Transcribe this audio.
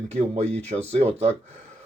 В мої часи, отак.